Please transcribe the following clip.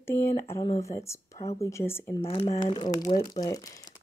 Thin. I don't know if that's probably just in my mind or what, but